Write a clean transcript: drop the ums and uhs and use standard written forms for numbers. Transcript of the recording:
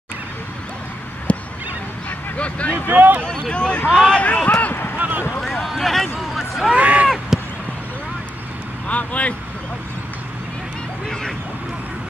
You Bill! Hard! Aren't we?